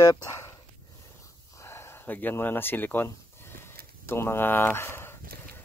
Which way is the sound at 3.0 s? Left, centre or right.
Left.